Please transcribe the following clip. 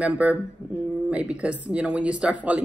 Remember, maybe because, you know, when you start falling